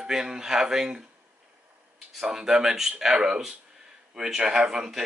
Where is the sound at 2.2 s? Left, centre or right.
Centre.